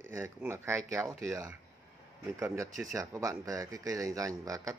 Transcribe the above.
Cũng là khai kéo thì mình cập nhật chia sẻ các bạn về cái cây dành dành và cắt.